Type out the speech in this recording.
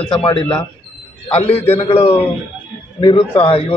ಕೆಲಸ ಮಾಡಿಲ್ಲ. ಅಲ್ಲಿ ಜನಗಳು ನಿರುತ್ಸಾಹ. ಇವರು.